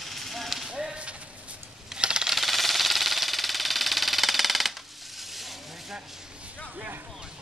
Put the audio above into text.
Yeah.